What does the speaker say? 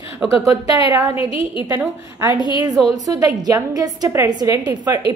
ఒక కొత్త ఎరా అనేది ఇతను. And he is also the youngest president.